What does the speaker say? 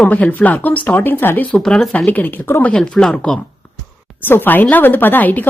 ரொம்ப ஹெல்ப்ஃபுல்லா இருக்கும். ஸ்டார்டிங் சேலரி சூப்பரான சேலரி கிடைக்கிறதுக்கு ரொம்ப ஹெல்ப்ஃபுல்லா இருக்கும். ஸோ ஃபைனலா வந்து பார்த்தா ஐடி.